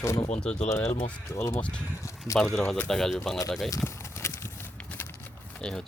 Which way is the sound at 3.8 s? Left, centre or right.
Left.